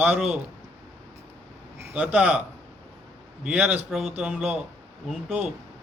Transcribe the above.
వారు గత బీఆర్ఎస్ ప్రభుత్వంలో ఉంటూ.